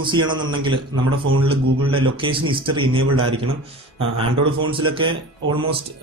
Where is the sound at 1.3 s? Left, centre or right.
Right.